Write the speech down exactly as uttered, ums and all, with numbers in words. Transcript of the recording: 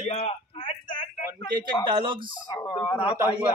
और उनके एक एक डायलॉग्स और आप आइए।